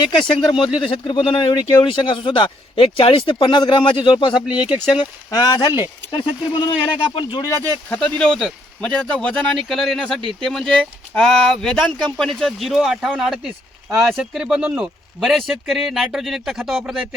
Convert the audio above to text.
एकच शेंग जर मोजली तर शेतकरी बंधूंनो, एवढी केवळी शेंग असून सुद्धा एक 40 ते 50 ग्रामाची जवळपास आपली एक एक शेंग झाले. तर शेतकरी बंधूंनो, याला एक आपण जोडीला जे खतं दिलं होतं, म्हणजे त्याचं वजन आणि कलर येण्यासाठी, ते म्हणजे वेदांत कंपनीचं 05838. शेतकरी बंधूंनो, बरेच शेतकरी नायट्रोजनयुक्त खतं वापरत आहेत.